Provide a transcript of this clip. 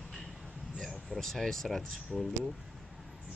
Ya, oversize 110.